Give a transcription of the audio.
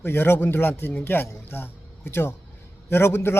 여러분들한테 있는 게 아닙니다. 그죠? 여러분들.